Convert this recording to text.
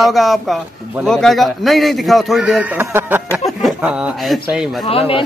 होगा आपका, वो कहेगा नहीं नहीं दिखाओ थोड़ी देर का। हाँ ऐसा ही मतलब।